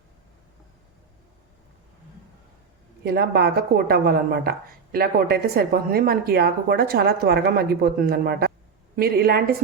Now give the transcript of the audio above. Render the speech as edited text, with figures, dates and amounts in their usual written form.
ఇలా బాగా కోట్ అవ్వాలన్నమాట. ఇలా కోట్ అయితే సరిపోతుంది. మనకి ఆకు కూడా చాలా త్వరగా మగ్గిపోతుంది అనమాట. మీరు ఇలాంటి